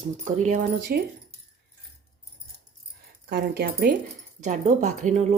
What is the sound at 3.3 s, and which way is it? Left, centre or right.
Speech, right.